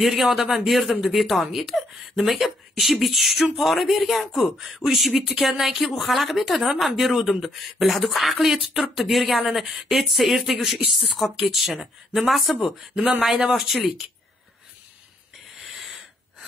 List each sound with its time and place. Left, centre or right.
0.0 s speech: centre
15.6 s wheeze: centre